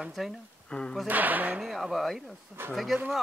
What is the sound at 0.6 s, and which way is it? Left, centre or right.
Speech, centre.